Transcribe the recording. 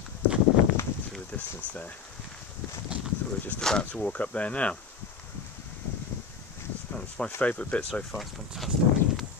To the distance there. So we're just about to walk up there now. It's my favourite bit so far, it's fantastic.